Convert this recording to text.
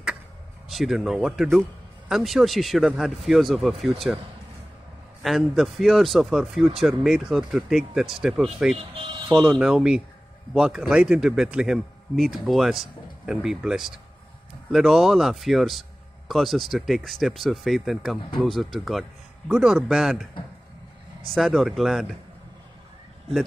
She didn't know what to do. I'm sure she should have had fears of her future. And the fears of her future made her to take that step of faith, follow Naomi, walk right into Bethlehem, meet Boaz, and be blessed. Let all our fears cause us to take steps of faith and come closer to God. Good or bad, sad or glad, let